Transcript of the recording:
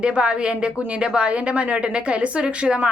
ഭാവി, എന്റെ കുഞ്ഞിന്റെ ഭാവി എന്റെ മനുവേട്ടന്റെ കയ്യിൽ സുരക്ഷിതമാണ്.